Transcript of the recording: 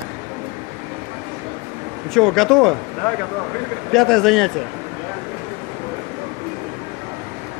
Ну что, вы готовы? Да, готовы. Пятое занятие.